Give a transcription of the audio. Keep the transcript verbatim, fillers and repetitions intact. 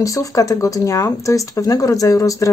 Końcówka tego dnia to jest pewnego rodzaju rozdrażnienie.